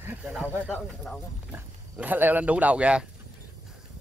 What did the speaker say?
Leo lên đủ đầu kìa.